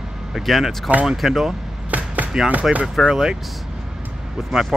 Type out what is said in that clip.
Again, it's Colin Kendall, the Enclave at Fairlakes, with my